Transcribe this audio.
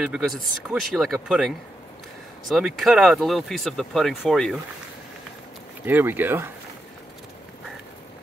Because it's squishy like a pudding. So let me cut out a little piece of the pudding for you. Here we go.